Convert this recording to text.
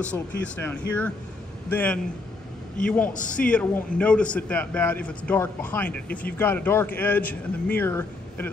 This little piece down here, then you won't see it or won't notice it that bad if it's dark behind it. If you've got a dark edge and the mirror and it